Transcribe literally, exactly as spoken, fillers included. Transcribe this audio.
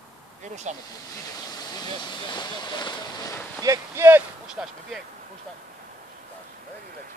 I ruszamy, Kubuś. Idziesz, idziesz, idziesz, idziesz. Bieg, bieg! Puść taśmę, bieg, puść taśmę. Puść taśmę i lecimy.